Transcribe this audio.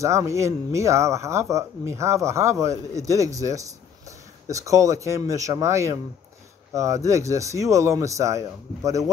In Mihava Hava, it did exist. This call that came in the Shamayim did exist. You alone Messiah, but it